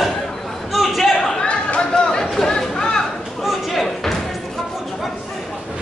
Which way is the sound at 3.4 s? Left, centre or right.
Centre.